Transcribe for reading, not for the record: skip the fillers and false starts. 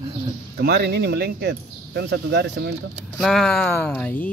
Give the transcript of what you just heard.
Kemarin ini melengket. Kan satu garis semua itu. Nah.